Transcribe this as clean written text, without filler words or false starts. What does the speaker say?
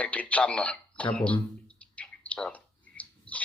ผิดซ้ำอ่ะ ครับผม ครับ